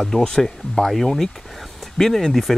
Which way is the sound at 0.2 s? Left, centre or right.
Centre.